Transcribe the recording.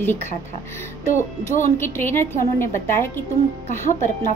लिखा था। तो जो उनके ट्रेनर थे उन्होंने बताया कि तुम कहाँ पर अपना